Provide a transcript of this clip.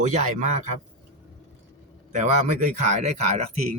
ใหญ่มากครับ แต่ว่าไม่เคยขายได้ขายสักที